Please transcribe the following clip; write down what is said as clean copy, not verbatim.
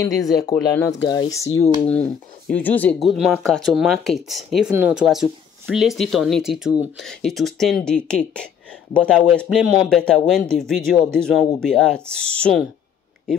This kolanut, guys, you use a good marker to mark it. If not, as you place it on it, it will stain the cake. But I will explain more better when the video of this one will be out soon.